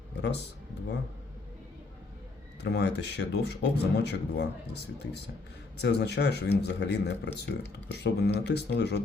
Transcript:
Раз, два. Тримаєте ще довше. Оп, замочок 2 засвітився. Це означає, що він взагалі не працює. Тобто, щоб не натиснули, жодного.